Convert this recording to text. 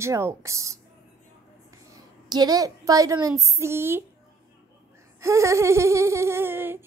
Jokes. Get it? Vitamin C?